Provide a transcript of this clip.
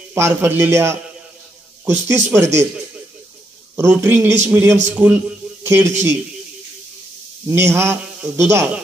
पार पडलेल्या कुस्ती स्पर्धेत rotary English medium school खेडची Neha दुधाळ.